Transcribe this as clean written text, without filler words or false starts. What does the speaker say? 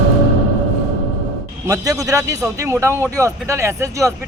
મધ્ય ગુજરાતની સૌથી મોટામાં મોટી hospital SSG hospital.